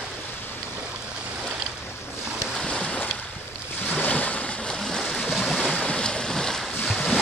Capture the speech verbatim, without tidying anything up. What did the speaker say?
(no speech)